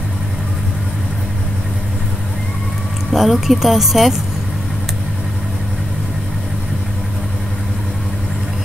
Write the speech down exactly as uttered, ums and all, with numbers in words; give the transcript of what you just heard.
Lalu kita save.